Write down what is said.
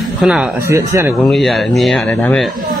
ခုနအရှေ့ကနေဝင်လို့ရတယ်မြင်ရတယ်ဒါပေမဲ့။